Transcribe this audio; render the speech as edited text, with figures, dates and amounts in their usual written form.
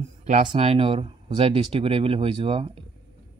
Class 9ৰ Hojai ডিষ্ট্ৰিক্টৰে বুলি হৈ যোৱা।